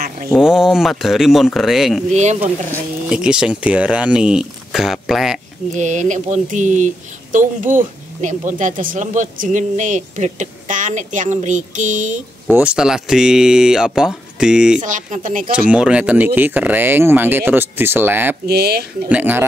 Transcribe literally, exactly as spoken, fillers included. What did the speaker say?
Oh, empat hari pun kering. Nggih, pun kering. Iki sing diarani gaplek. Nggih, nek pun ditumbuh, nek pun dados lembut jenenge bledekan nek tiyang mriki. Oh, setelah di apa? Di selep ngeten niku. Jemur ngeten iki kering, mangke terus diselep. Nggih. Nek.